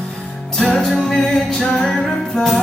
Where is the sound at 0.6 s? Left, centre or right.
Centre.